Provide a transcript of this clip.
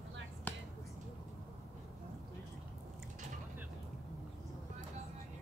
Relax, kid.